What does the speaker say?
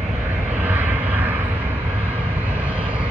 (no speech)